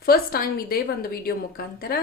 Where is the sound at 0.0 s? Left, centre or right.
Left.